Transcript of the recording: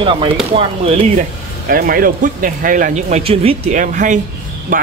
Là máy khoan 10 ly này, đấy, máy đầu quick này, hay là những máy chuyên vít thì em hay bán.